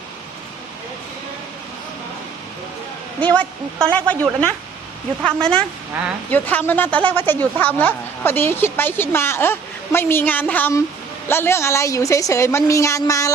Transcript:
นี่ว่าตอนแรกว่าหยุดแล้วนะ หยุดทำแล้วนะ หยุดทำแล้วนะ ตอนแรกว่าจะหยุดทำแล้ว พอดีคิดไปคิดมา เออไม่มีงานทำแล้วเรื่องอะไรอยู่เฉยๆ มันมีงานมา